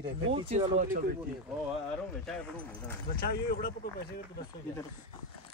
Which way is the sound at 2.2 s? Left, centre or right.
Centre.